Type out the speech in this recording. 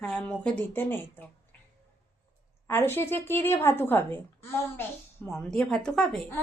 হ্যাঁ, মুখে দিতে নেই তো। আরুষি আজকে কি দিয়ে ভাতু খাবে? মম দিয়ে ভাতু খাবে?